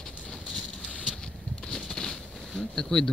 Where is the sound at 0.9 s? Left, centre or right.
Left.